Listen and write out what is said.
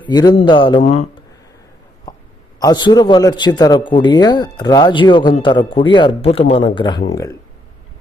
இருந்தாலும் அசுர வளர்ச்சி தரக்கூடிய, ராஜயோகம் தரக்கூடிய அற்புதமான கிரகங்கள்.